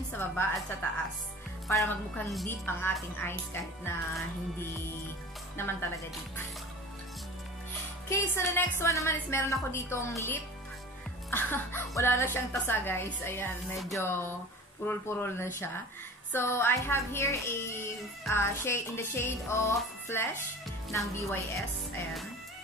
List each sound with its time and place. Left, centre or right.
1.7 s a woman's voice: centre
5.6 s a woman's voice: centre
8.1 s a woman's voice: centre